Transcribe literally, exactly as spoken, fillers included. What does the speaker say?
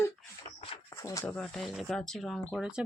পতাকাটা গাছে রং করেছে।